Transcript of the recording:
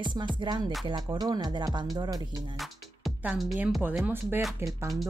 Es más grande que la corona de la Pandora original. También podemos ver que el Pandora